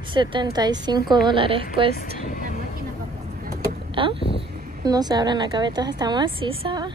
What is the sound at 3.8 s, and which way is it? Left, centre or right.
Vehicle, right.